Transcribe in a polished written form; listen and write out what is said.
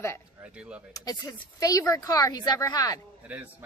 It. I do love it. It's his favorite car he's ever had. It is.